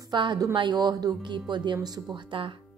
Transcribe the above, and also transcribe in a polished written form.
Fardo maior do que podemos suportar.